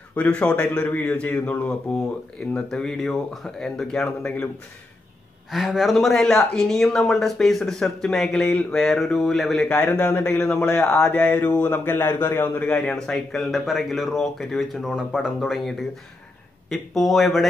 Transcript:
ഒരു ഷോർട്ടായിട്ടുള്ളൊരു വീഡിയോ ചെയ്യുന്നുള്ളൂ. അപ്പോൾ ഇന്നത്തെ വീഡിയോ എന്തൊക്കെയാണെന്നുണ്ടെങ്കിലും വേറൊന്നും പറയാനില്ല. ഇനിയും നമ്മളുടെ സ്പേസ് റിസർച്ച് മേഖലയിൽ വേറൊരു ലെവല് കാര്യം എന്താണെന്നുണ്ടെങ്കിൽ നമ്മൾ ആദ്യമായ ഒരു നമുക്ക് എല്ലാവർക്കും അറിയാവുന്ന ഒരു കാര്യമാണ്, സൈക്കിളിന്റെ പിറകിൽ ഒരു റോക്കറ്റ് വെച്ചിട്ടുണ്ടോണം പടം തുടങ്ങിയിട്ട് ഇപ്പോൾ എവിടെ.